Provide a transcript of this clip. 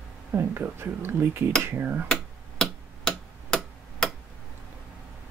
And go through the leakage here.